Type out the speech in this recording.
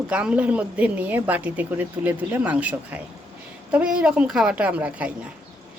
গামলার মধ্যে নিয়ে বাটিতে করে তুলে তুলে মাংস খায়। তবে এই রকম খাওয়াটা আমরা খাই না।